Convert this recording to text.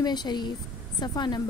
शरीफ सफ़ा नंबर।